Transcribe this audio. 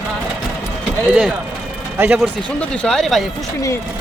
এই যে আইসা পড়ছি, সুন্দর দৃশ্য। আরে ভাই, পুষ্কিনি।